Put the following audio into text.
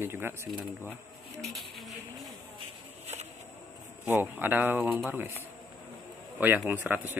Ini juga 92. Wow, ada uang baru guys. Oh ya, uang 100.